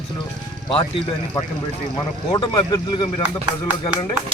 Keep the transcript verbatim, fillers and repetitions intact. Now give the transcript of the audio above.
పార్టీలు అన్ని పక్కన పెట్టి మన కూటమి అభ్యర్థులుగా మీరు అందరూ ప్రజల్లోకి వెళ్ళండి.